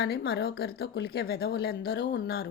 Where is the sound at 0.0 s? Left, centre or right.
Left.